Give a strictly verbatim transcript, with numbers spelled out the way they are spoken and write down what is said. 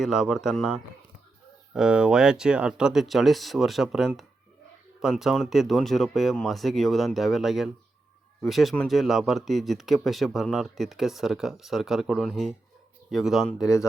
लाभार्थ्यांना वयाचे अठरा ते चाळीस वर्षापर्यंत पंचावन्न ते दोनशे रुपये मासिक योगदान द्यावे लागेल. विशेष म्हणजे लाभार्थी जितके पैसे भरणार तितकेच सरकार सरकारकडूनही योगदान दिले जाते.